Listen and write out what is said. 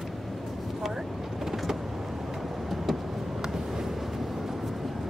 Park.